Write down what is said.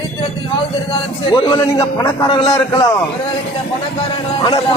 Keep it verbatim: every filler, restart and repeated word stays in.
தரித்திரத்தில் வாழ்ந்திருந்தாலும் சரி, ஒருவேளை நீங்க பணக்காரர்களா இருக்கலாம். ஒருவேளை நீங்க பணக்காரர்களா ஆனா.